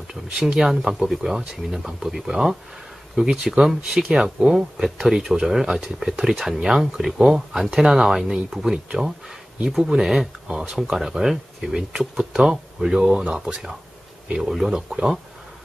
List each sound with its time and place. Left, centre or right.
0.1 s speech: centre
13.1 s speech: right
14.7 s speech: centre